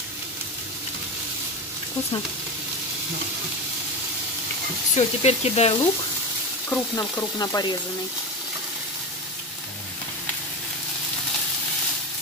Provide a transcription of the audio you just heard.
Вкусно? Все, теперь кидай лук, крупно-крупно порезанный.